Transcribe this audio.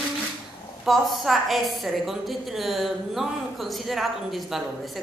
Possa essere non considerato un disvalore.